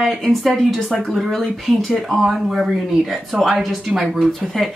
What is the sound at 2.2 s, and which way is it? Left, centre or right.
Speech, centre.